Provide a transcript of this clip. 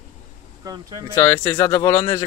Skończymy. I co, jesteś zadowolony, że